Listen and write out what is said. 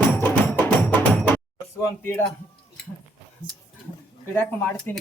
ಒಂದ್ ತೀಡ ಕಿಡಕ್ ಮಾಡ್ತೀನಿ.